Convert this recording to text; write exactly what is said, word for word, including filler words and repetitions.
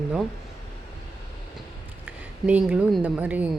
இருந்தோம். நீங்களும் இந்த மாதிரி.